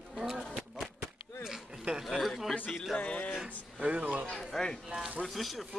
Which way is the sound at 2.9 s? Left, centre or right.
Left.